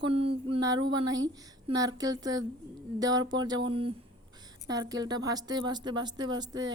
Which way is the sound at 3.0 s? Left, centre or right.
Centre.